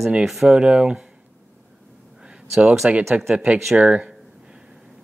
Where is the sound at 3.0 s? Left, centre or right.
Centre.